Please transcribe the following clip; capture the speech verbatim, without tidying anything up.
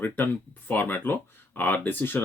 Return ఫార్మాట్లో ఆ decision.